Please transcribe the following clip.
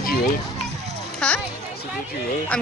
Did you really? Huh? I said, did you really? I'm